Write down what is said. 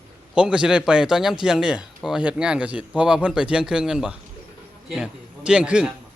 ผมก็สิได้ไปตอนยามเที่ยงเด้เพราะว่าเฮ็ดงานก็สิเพราะว่าเพิ่นไปเที่ยงครึ่งแม่นบ่ เที่ยง เที่ยงครึ่ง